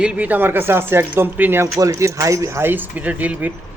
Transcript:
Drill bit আমার কাছে আছে একদম প্রিমিয়াম কোয়ালিটির হাই স্পিডের ড্রিল বিট।